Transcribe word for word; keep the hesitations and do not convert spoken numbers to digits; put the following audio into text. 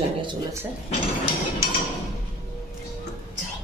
চলেছে।